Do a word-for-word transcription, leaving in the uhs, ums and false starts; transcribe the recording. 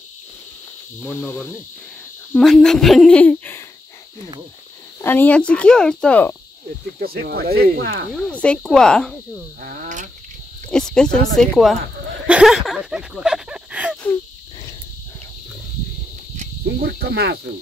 मन नपर्ने मन नपर्ने। अनि यहाँ चाहिँ के हो यस्तो? सेकुवा, स्पेसल सेकुवा। सुँगुरको मासु।